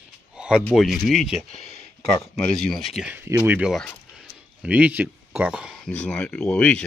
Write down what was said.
Отбойник, видите, как на резиночке. И выбило. Видите, как? Не знаю. О, видите?